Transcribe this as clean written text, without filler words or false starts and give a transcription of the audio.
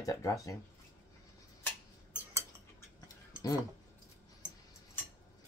That dressing.